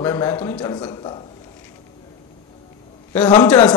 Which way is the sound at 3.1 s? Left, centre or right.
Centre.